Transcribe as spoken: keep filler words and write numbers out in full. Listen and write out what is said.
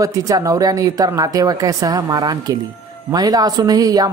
व तिच्या नवऱ्याने इतर नातेवाईकासह मारहाण केली. महिला असूनही या.